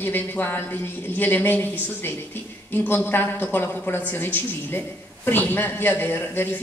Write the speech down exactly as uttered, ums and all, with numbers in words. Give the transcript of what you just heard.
Gli eventuali gli elementi suddetti in contatto con la popolazione civile prima di aver verificato.